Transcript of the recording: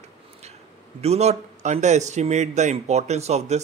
Do not underestimate the importance of this.